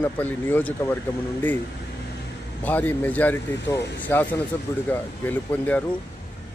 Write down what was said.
పల్లి నియోజకవర్గం నుండి భారీ మెజారిటీతో శాసనసభ్యుడిగా గెలుపొందారు.